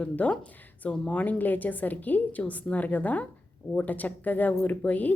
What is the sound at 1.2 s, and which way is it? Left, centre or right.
A woman's voice, left.